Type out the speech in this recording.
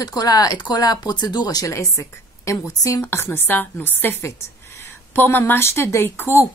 את כל הפרוצדורה של עסק. הם רוצים הכנסה נוספת. פה ממש תדייקו.